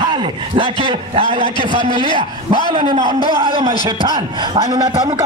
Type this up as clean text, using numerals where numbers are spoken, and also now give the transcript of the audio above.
Hali ya kifamilia. Bwana, ninaondoa hayo mashetani, ninatamka.